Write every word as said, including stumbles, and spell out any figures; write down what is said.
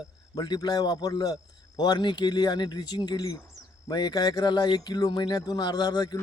Multiply वापरलं, फवारणी केली आणि ड्रिचिंग केली. मग एका एकराला एक किलो, महिन्यातून अर्धा अर्धा किलो.